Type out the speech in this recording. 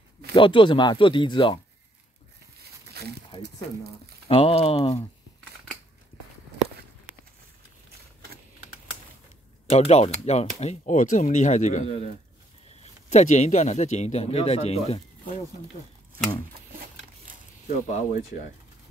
要做什么？做笛子哦。我们排阵啊。哦。要绕的，要哎哦，这么厉害这个。对对对。再剪一段了，再剪一段，可以再剪一段。还要三段。嗯。就要把它围起来。